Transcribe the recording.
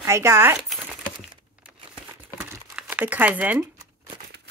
I got the cousin.